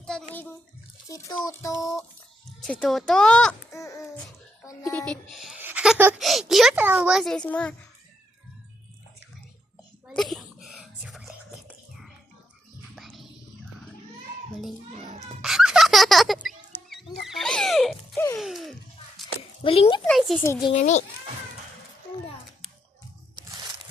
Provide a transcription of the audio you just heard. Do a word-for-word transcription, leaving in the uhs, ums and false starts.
Tanin si Toto. Si Toto. Mm-mm. Wala. Cute ang boses mo. Si Bulinggit iya. Bulinggit. Bulinggit na si Sige nga ni. Hindi.